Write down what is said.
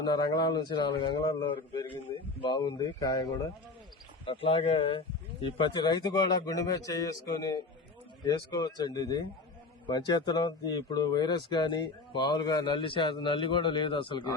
3.5 అంగుళాల నుంచి 4 అంగుళాల వరకు పెరిగింది. బాగుంది కాయ కూడా. అట్లాగే ఈ ప్రతి రైతు కూడా గుండె మీద చేసుకొని వేసుకోవచ్చండి. ఇది మంచి విత్తనం. ఇప్పుడు వైరస్ గాని మామూలుగా నల్లి కూడా లేదు అసలు.